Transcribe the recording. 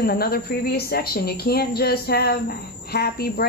In another previous section, you can't just have happy, bright.